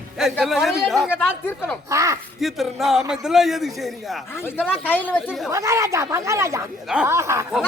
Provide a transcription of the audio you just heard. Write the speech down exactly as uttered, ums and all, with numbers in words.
ஏய், இதெல்லாம் எதுக்குடா? குறைய நீங்க தான் தீர்க்கணும். ஆ, தீர்த்துறேன்னா ஆமா, இதெல்லாம் எதுக்கு செய்றீங்க? இதெல்லாம் கையில வச்சிருக்கோம். மகாராஜா மகாராஜா. ஆஹா.